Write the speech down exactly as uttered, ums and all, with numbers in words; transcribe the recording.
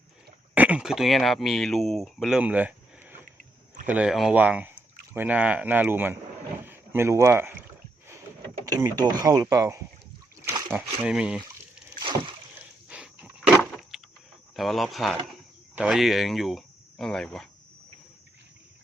คือตรงนี้นะครับ มีรูเบิ่มเลย ก็เลยเอามาวางไว้หน้าหน้ารูมัน ไม่รู้ว่า จะมีตัวเข้าหรือเปล่า อ่ะ ไม่มี แต่ว่ารอบขาด แต่ว่าเหยื่อยังอยู่ อะไรวะ